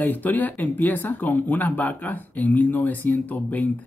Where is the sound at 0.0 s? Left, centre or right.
Left.